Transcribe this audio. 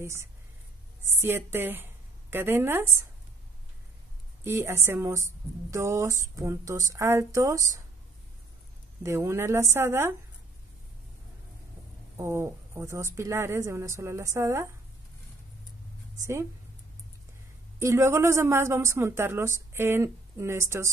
6, 7 cadenas y hacemos 2 puntos altos de una lazada o 2 pilares de una sola lazada, ¿sí? Y luego los demás vamos a montarlos en nuestros